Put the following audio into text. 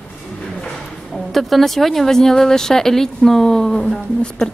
Тобто на сьогодні ви зняли лише елітну.